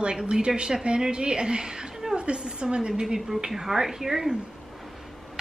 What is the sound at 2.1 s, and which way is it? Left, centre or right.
A woman's voice, right.